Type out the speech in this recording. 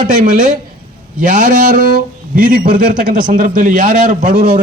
ಟೈಮಲ್ಲಿ ಯಾರ್ಯಾರು ಬೀದಿಗೆ ಬರ್ದೇ ಇರ್ತಕ್ಕಂಥ ಸಂದರ್ಭದಲ್ಲಿ ಯಾರ್ಯಾರು ಬಡವರು.